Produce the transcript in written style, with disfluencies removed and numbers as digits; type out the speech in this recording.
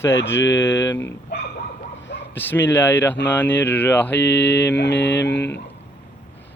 Fecr. Bismillahirrahmanirrahim.